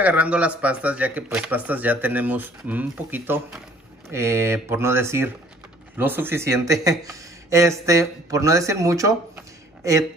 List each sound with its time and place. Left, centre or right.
0.0 s speech: centre